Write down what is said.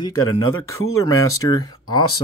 You got another Cooler Master. Awesome.